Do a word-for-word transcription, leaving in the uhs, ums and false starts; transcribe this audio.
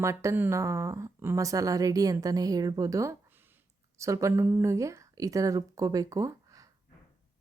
Mutton masala ready ಅಂತಲೇ ಹೇಳ್ಬೋದು. ಸ್ವಲ್ಪ ನುಣ್ಣಗೆ ಈ ಥರ ರುಬ್ಕೋಬೇಕು.